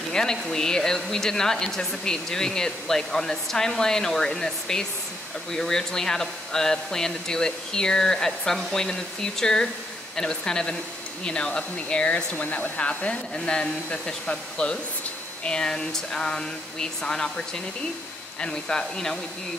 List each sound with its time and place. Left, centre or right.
0.1 s speech: centre